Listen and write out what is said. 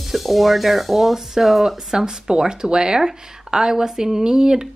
To order also some sportwear. I was in need